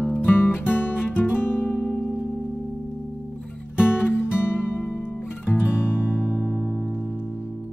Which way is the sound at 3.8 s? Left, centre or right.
Left.